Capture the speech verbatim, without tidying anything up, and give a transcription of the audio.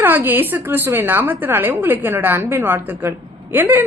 ஆகிய இயேசு கிறிஸ்துவின் நாமத்தினாலே உங்களுக்கு என்னோட அன்பின் வாழ்த்துக்கள். இன்றைய.